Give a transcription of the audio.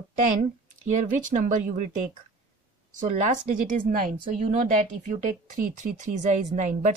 10, here which number you will take? So last digit is 9. So you know that if you take 3, 3 3 is 9, but